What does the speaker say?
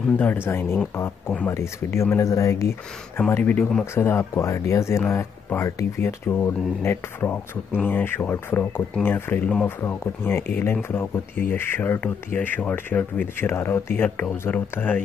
उम्दा डिज़ाइनिंग आपको हमारी इस वीडियो में नज़र आएगी। हमारी वीडियो का मकसद है आपको आइडियाज़ देना है। पार्टी वियर जो नेट फ्रॉक्स होती हैं, शॉर्ट फ्रॉक होती हैं, फ्रिलनुमा फ्रॉक होती हैं, ए लाइन फ्रॉक होती है या शर्ट होती है, short shirt with sharara होती है, ट्राउज़र होता है।